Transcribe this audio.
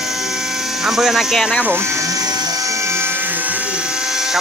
อำเภอนาแกนะครับผม